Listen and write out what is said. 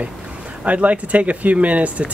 I'd like to take a few minutes to